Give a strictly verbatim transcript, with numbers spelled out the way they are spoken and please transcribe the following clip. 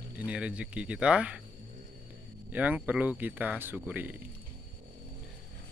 Ini rezeki kita yang perlu kita syukuri.